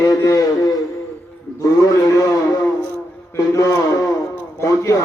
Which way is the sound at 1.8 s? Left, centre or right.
Left.